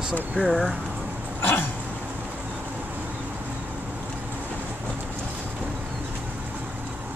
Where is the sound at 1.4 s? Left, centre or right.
Left.